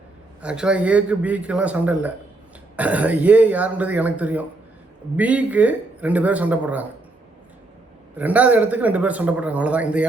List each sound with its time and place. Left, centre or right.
0.4 s speech: centre
8.1 s speech: centre